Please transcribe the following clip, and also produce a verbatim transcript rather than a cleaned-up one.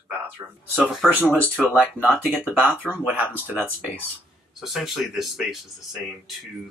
Bathroom. So if a person was to elect not to get the bathroom, what happens to that space? So essentially this space is the same to